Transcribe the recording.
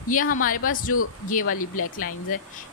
ये हमारे पास जो ये वाली ब्लैक लाइंस है।